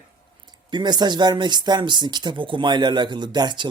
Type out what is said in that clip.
Bir mesaj vermek ister misin kitap okumayla alakalı, ders